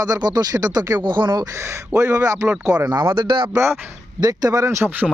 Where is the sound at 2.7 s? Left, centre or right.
Right.